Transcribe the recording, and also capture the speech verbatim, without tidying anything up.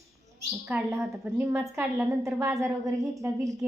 मग काढला होता, पण निम्माच काढला. नंतर बाजार वगैरे घेतला, बिल.